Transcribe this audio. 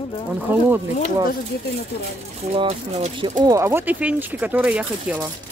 Он холодный, класс. Может, даже где-то и натуральный. Классно вообще. О, а вот и фенечки, которые я хотела.